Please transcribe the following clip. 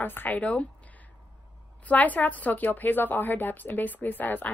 Kaido, flies her out to Tokyo, pays off all her debts, and basically says, I